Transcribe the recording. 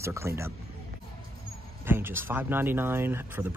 They're cleaned up. Paying just $5.99 for the